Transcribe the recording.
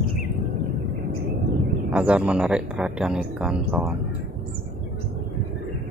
Agar menarik perhatian ikan kawan.